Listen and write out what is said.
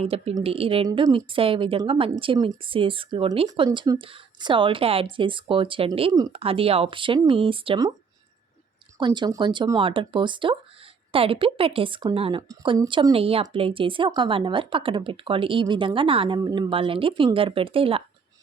మైదాపిండి ఈ రెండు మిక్స్ అయ్యే విధంగా మంచిగా మిక్స్ చేసుకొని కొంచెం సాల్ట్ యాడ్ చేసుకోవచ్చండి, అది ఆప్షన్, మీ ఇష్టము. కొంచెం కొంచెం వాటర్ పోస్తూ తడిపి పెట్టేసుకున్నాను. కొంచెం నెయ్యి అప్లై చేసి ఒక 1 అవర్ పక్కన పెట్టుకోవాలి. ఈ విధంగా నాననివ్వాలండి. ఫింగర్ పెడితే ఇలా.